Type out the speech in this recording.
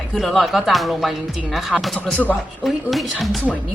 ขึ้นแล้วรอยก็จางลงไปจริงๆนะคะกระจกรู้สึกว่าเอ้ยเอ้ยฉันสวยนี่